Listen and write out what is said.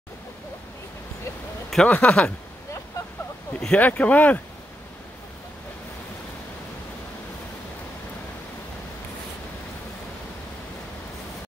What are you doing? Come on. No. Yeah, come on.